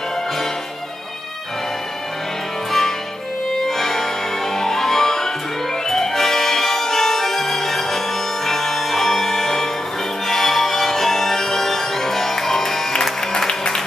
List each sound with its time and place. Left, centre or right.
3.6 s music: centre
13.5 s music: left